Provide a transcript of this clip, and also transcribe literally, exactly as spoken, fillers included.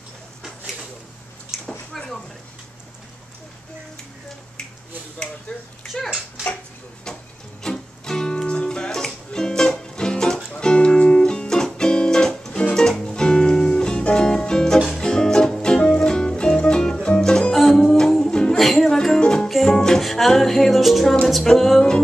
Wherever you want to put it. You want to do about right there? Sure. It's a little fast. Oh, here I go again. I hear those trumpets blow.